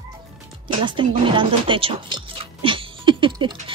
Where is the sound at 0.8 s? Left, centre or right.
Centre.